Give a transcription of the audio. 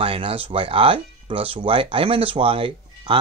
Minus yi plus yi minus y.